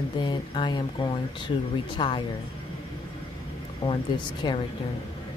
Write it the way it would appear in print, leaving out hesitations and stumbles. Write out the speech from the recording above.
And then I am going to retire on this character.